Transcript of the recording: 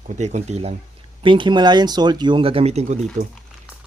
Kunti-kunti lang. Pink Himalayan salt yung gagamitin ko dito.